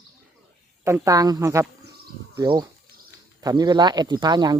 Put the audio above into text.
ต่างๆนะครับ เดี๋ยว ถ้ามีเวลาแอดสิพายาง